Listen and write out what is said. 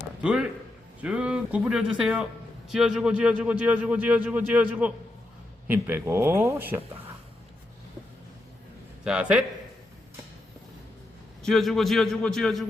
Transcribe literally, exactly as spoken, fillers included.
둘, 쭉 구부려 주세요. 쥐어주고 쥐어주고 쥐어주고 쥐어주고 쥐어주고 힘 빼고 쉬었다가. 자, 셋. 쥐어주고 쥐어주고 쥐어주고.